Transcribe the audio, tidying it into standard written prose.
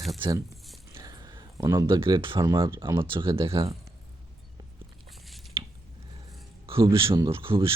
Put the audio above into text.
দেখাচ্ছেন। One of the great farmer আমার চোখে দেখা। খুবই সুন্দর, খুবই।